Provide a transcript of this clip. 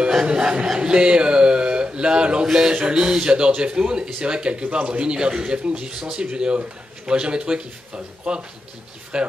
Là, l'anglais, je lis, j'adore Jeff Noon, et c'est vrai que quelque part, moi, l'univers de Jeff Noon, j'y suis sensible. Je veux dire, je pourrais jamais trouver qu'il, enfin, je crois qu'il ferait.